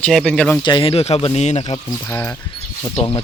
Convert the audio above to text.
แชร์เป็นกำลังใจให้ด้วยครับวันนี้นะครับ ผมพามาตองมา